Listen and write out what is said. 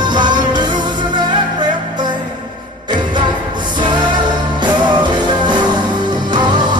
Like losing everything if that the sun goes down.